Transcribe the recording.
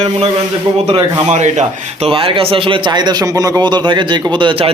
মনে করেন যে কবুতরের খামার এটা। তো ভাইয়ের কাছে আসলে চাহিদা সম্পন্ন কবুতর থাকে, যে কবুতরের চাহিদা।